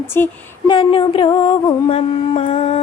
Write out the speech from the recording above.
నన్ను బ్రోవుమమ్మా.